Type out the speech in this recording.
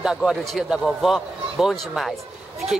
Agora o dia da vovó, bom demais. Fiquei